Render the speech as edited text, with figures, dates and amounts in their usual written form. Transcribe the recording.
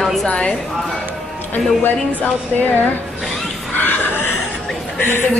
Outside. And the wedding's out there.